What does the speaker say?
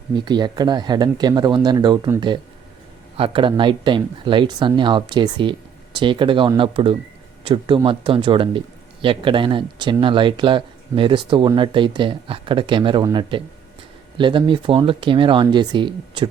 మీకు ఎక్కడ hidden camera ఉందని డౌట్ ఉంటే అక్కడ night time lights అన్నీ ఆఫ్ చేసి చీకటిగా ఉన్నప్పుడు చుట్టూ మొత్తం చూడండి. ఎక్కడైనా చిన్న లైట్లా మెరుస్తూ ఉన్నట్టయితే అక్కడ కెమెరా ఉన్నట్టే. లేదా మీ ఫోన్లో కెమెరా ఆన్ చేసి చుట్టూ.